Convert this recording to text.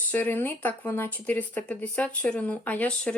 Ширини, так вона 450 ширину, а я ширину.